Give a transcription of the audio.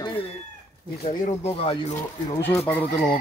Y salieron dos gallos y lo uso de padrote los dos.